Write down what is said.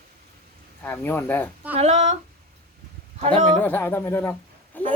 ห้ามโยนเด้อ ฮัลโหล เอาทำไปด้วย เอาทำไปด้วย ฮัลโห